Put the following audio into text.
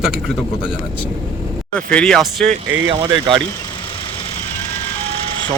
তাকে কৃতজ্ঞতা জানাচ্ছি। ফেরি আসছে, এই আমাদের গাড়ি।